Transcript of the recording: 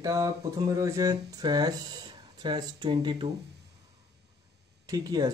এটা প্রথমে রয়েছে থ্র্যাশ 22, ঠিকই আছে।